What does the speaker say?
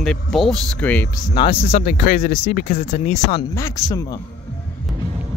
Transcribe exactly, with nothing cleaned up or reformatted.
They both scrapes. Now this is something crazy to see because it's a Nissan Maxima.